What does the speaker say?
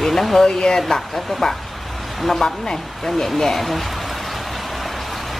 Vì nó hơi đặc đó các bạn. Nó bắn này, cho nhẹ nhẹ thôi.